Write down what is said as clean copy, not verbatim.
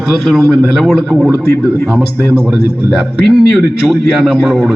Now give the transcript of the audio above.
ചിത്രത്തിനു മുമ്പ് നിലവിളക്ക് കൊളുത്തിയിട്ട് നമസ്തേ എന്ന് പറഞ്ഞിട്ടില്ല. പിന്നെ ഒരു ചോദ്യമാണ് നമ്മളോട്.